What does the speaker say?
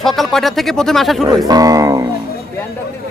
সকাল কয়টা থেকে প্রথমে আসা শুরু হয়েছে?